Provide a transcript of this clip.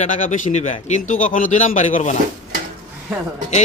টাকা বেশি নিবে, কিন্তু কখনো দুই নাম্বারই করবে না।